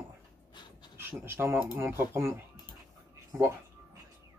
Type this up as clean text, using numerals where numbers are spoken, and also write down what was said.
Je suis dans mon propre bois.